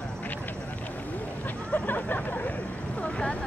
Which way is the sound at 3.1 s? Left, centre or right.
Centre.